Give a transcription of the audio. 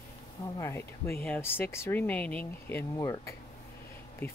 All right, we have 6 remaining in work.